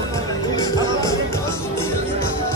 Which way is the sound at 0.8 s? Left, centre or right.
Centre.